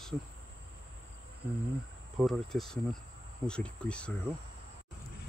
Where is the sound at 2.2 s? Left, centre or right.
Centre.